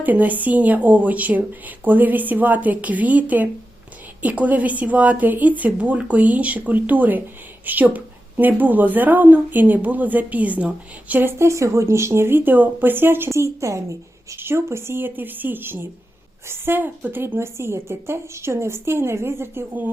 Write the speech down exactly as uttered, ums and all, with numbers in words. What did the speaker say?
Насіння овочів, коли висівати квіти, і коли висівати і цибульку, і інші культури, щоб не було зарано і не було запізно. Через те сьогоднішнє відео посвячено цій темі, що посіяти в січні. Все потрібно сіяти те, що не встигне визріти у.